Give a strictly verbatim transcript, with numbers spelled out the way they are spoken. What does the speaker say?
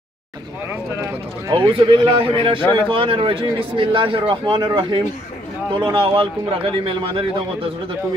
اعوذ بالله من الشیطان الرجیم، بسم الله الرحمن الرحیم. ټولو نه اول کوم راغلي مېلمانه دي دغو د زړه د کومې.